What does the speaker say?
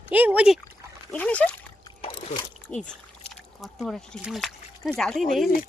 এই ওই যে এখানে এসো, এই যে কত বড় একটা চিংড়ি মাছ জাল থেকে বেরিয়ে গেছে।